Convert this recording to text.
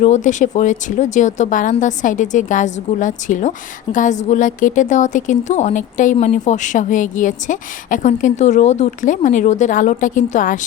রোদ এসে পড়েছিল, যেহেতু বারান্দার সাইডে যে গাছগুলা ছিল গাছগুলা কেটে দেওয়াতে কিন্তু অনেকটাই মানে ফর্সা হয়ে গিয়েছে। এখন কিন্তু রোদ উঠলে মানে রোদের আলোটা কিন্তু আসে।